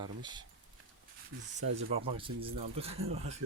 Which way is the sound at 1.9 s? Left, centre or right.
Centre.